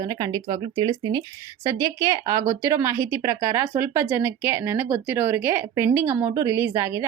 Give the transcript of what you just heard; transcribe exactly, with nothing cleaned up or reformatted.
ಅಂದರೆ ಖಂಡಿತವಾಗ್ಲೂ ತಿಳಿಸ್ತೀನಿ. ಸದ್ಯಕ್ಕೆ ಗೊತ್ತಿರೋ ಮಾಹಿತಿ ಪ್ರಕಾರ ಸ್ವಲ್ಪ ಜನಕ್ಕೆ, ನನಗೆ ಗೊತ್ತಿರೋರಿಗೆ pending amount release ಆಗಿದೆ.